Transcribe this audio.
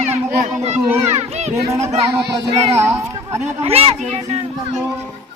నమ్ముకోకుండా ప్రియమైన గ్రామ ప్రజలారా, అనేకమైన చెడు జీవితంలో.